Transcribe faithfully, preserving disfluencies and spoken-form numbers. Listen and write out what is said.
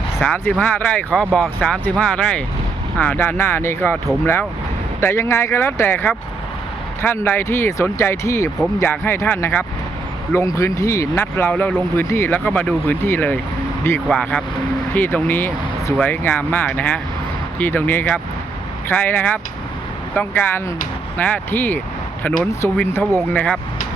สามสิบห้า ไร่ขอบอก สามสิบห้า ไร่อ่าด้านหน้านี่ก็ถมแล้ว แต่ยังไงก็แล้วแต่ครับ ท่านใดที่สนใจที่ผมอยากให้ท่านนะครับ ลงพื้นที่นัดเราแล้วลงพื้นที่แล้วก็มาดูพื้นที่เลยดีกว่าครับ ที่ตรงนี้สวยงามมากนะฮะที่ตรงนี้ครับ ใครนะครับ ต้องการนะฮะที่ถนนสุวินทวงศ์นะครับ